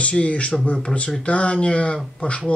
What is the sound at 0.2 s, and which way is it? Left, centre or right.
Speech, left.